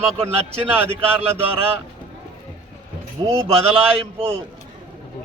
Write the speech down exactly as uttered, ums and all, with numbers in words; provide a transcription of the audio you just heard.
తమకు నచ్చిన అధికారుల ద్వారా భూ బదలాయింపు.